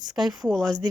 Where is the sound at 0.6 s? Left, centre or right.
Right.